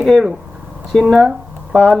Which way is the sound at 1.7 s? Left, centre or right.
Centre.